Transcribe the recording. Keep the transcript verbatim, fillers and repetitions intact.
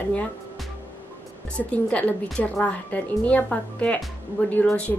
Setingkat lebih cerah. Dan ini yang pakai body lotion.